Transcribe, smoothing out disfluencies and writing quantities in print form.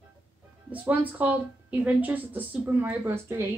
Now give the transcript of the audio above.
This one's called Adventures of the Super Mario Bros. 3. I